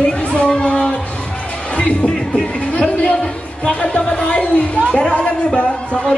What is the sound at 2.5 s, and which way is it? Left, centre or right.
Chatter, left.